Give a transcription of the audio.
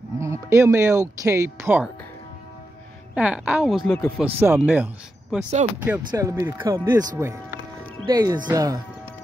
MLK Park. Now, I was looking for something else, but something kept telling me to come this way. Today is